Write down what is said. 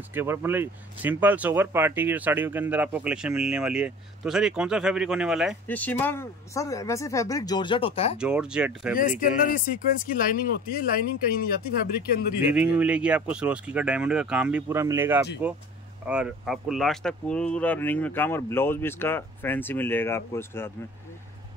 इसके ऊपर मतलब simple sober party wear साड़ियों के अंदर आपको कलेक्शन मिलने वाली है। तो सर ये कौन सा फैब्रिक होने वाला है? ये शिमर सर, वैसे फैब्रिक जॉर्जेट होता है। जॉर्जेट फैब्रिक ये इसके अंदर ये सीक्वेंस की लाइनिंग होती है, लाइनिंग कहीं नहीं जाती, फैब्रिक के अंदर ही वीविंग मिलेगी आपको, स्वारोवस्की का डायमंड का काम भी पूरा मिलेगा आपको, और आपको लास्ट तक पूरा रनिंग में काम, और ब्लाउज भी इसका फैंसी मिलेगा आपको इसके साथ में।